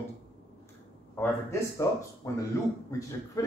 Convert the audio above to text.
However, this stops when the loop reaches a critical